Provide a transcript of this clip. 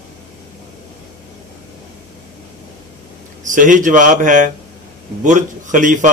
सही जवाब है बुर्ज खलीफा।